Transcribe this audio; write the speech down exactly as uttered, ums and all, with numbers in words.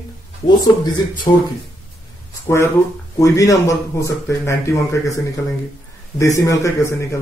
वो सब डिजिट छोड़ के स्क्वायर रूट कोई भी नंबर हो सकता है। इक्यानवे का कैसे निकालेंगे, डेसिमल का कैसे निकालेंगे।